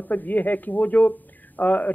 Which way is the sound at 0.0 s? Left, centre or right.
Left.